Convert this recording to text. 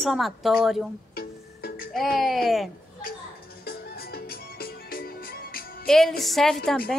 Anti-inflamatório. Ele serve também.